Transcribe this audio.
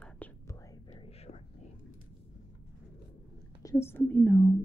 That should play very shortly. Just let me know.